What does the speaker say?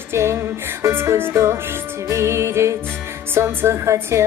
День он сквозь дождь видеть солнце хотел.